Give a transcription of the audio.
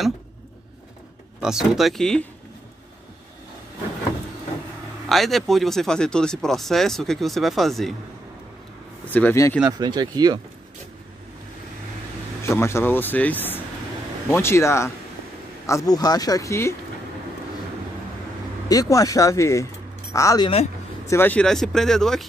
Tá solto aqui. Aí depois de você fazer todo esse processo, o que é que você vai fazer? Você vai vir aqui na frente aqui, ó. Deixa eu mostrar pra vocês. Vão tirar as borrachas aqui. E com a chave Allen, né? Você vai tirar esse prendedor aqui.